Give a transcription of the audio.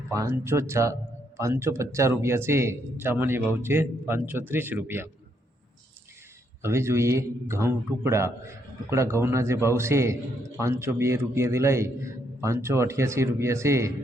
550 રૂપિયા છે. સામાન્ય ભાવ છે 530 રૂપિયા. હવે જોઈએ ઘઉં ટુકડા. ટુકડા ઘઉંના જે ભાવ છે 502 રૂપિયાથી લઈ 588 રૂપિયા છે.